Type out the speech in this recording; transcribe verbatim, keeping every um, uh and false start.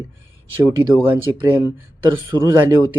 शेवटी दोघांचे प्रेम तर सुरू झाले होते.